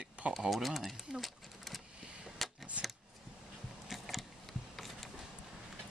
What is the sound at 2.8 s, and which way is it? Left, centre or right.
Scissors, right.